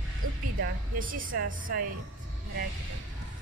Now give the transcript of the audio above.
Õppida ja siis sa said rääkida.